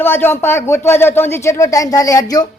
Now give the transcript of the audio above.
જો આમ પા ગોતવા જાવ તો કેટલો ટાઈમ થાય લે હટજો.